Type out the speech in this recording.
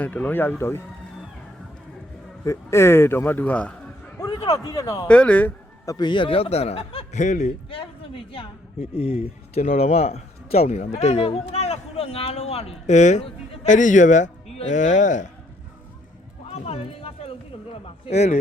တလုံးရပြီတော်ပြီ။အေးအေးတော်မတူဟာ ဟိုဒီတော်တီးတယ်နော် အေးလေအပင်ကြီးကဒီတော့တန်တာအေးလေ ကဲစမီကြ အေးအေးကျွန်တော်တော့မှကြောက်နေတာမတက်ရဲဘူး။ ဟိုကလည်းခုတော့ငါးလုံးอ่ะလေ အေးအဲ့ဒီရွယ်ပဲအဲ အောက်ပါလေငါဆယ်လုံးကြည့်လို့မလို့မှာ အေးလေ။